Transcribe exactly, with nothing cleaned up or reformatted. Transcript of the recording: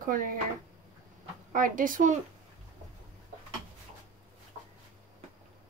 Corner here. Alright, this one.